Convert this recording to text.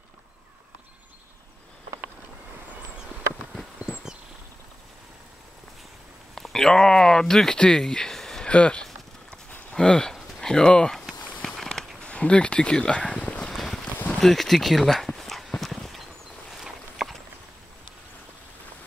Ja, duktig. Här. Här. Ja. Duktig kille. Duktig kille.